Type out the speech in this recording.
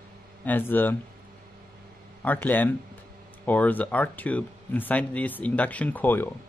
as the arc lamp or the arc tube inside this induction coil.